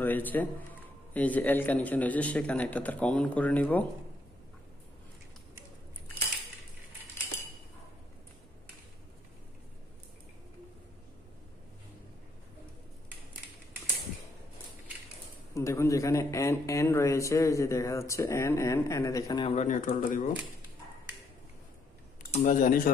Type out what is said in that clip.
রয়েছে, এই যে এল কানেকশন রয়েছে, সেখানে একটা তার কমন করে নিব। দেখুন যেখানে এন এন রয়েছে, এই যে দেখা যাচ্ছে N N N এর এখানে আমরা নিউট্রালটা দিব। আমরা জানি।